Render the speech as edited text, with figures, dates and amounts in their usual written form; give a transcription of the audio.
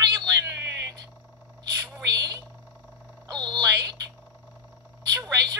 Island! Tree? Lake? Treasure?